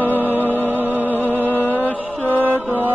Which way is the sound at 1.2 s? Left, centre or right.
Left.